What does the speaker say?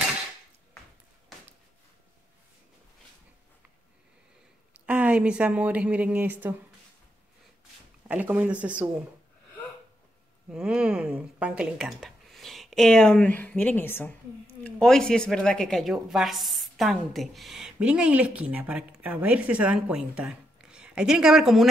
Ay, mis amores, miren esto. Ale comiéndose su pan que le encanta. Miren eso. Hoy sí es verdad que cayó bastante. Miren ahí en la esquina para ver si se dan cuenta. Ahí tienen que haber como una